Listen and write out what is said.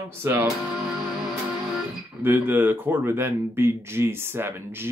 So the chord would then be G7.